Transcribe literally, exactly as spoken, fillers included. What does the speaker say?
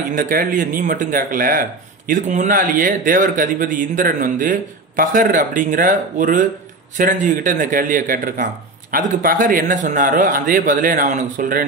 இந்த கேள்வியை நீ மட்டும் கேட்கல, இதுக்கு முன்னாலேயே தேவருக்கு அதிபதி இந்திரன் வந்து பகர் அப்படிங்கிற ஒரு சிரஞ்சீவி கிட்ட இந்த கேள்வியை கேட்டிருக்கான். அதுக்கு பகர் என்ன சொன்னாரோ அதே பதிலே நான் உனக்கு சொல்றேன்.